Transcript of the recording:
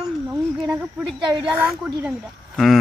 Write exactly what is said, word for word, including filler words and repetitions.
உங்க எனக்கு பிடிச்ச வீடியோலாம் கூட்டிட்டு வந்துட்டேன்.